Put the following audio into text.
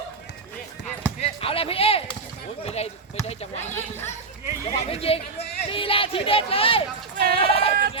เอาเลยพี่เอโอ้ยไม่ได้จังหวะวิ่ง จังหวะวิ่งยิงนี่แหละทีเด็ดเลยเป็นไง